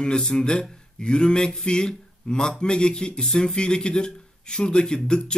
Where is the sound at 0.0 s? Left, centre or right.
Centre.